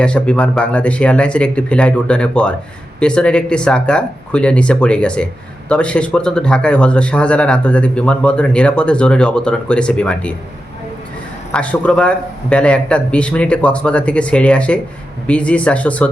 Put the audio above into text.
আসা বিমান বাংলাদেশ এয়ারলাইন্সের একটি ফ্লাইট উড্ডয়নের পর পেছনের একটি চাকা খুলে নিচে পড়ে গেছে। তবে শেষ পর্যন্ত ঢাকায় হজরত শাহজালাল আন্তর্জাতিক বিমানবন্দরে নিরাপদে জরুরি অবতরণ করেছে বিমানটি। আর শুক্রবার বেলা 1টা 20 মিনিটে কক্সবাজার থেকে ছেড়ে আসে BG 436।